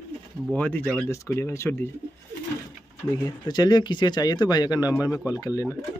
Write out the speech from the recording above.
बहुत ही ज़बरदस्त कोली है भाई, छोड़ दीजिए। देखिए तो चलिए, किसी को चाहिए तो भैया का नंबर में कॉल कर लेना।